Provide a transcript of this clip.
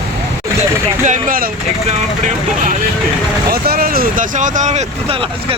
Madam. Exam అప్పుడేమో అవతారాలు దశావతారం ఎత్తుతా లాస్ట్గా.